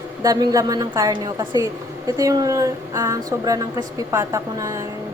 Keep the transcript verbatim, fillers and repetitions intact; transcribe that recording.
Daming laman ng karne, oh, kasi ito yung uh, sobra ng crispy pata ko na.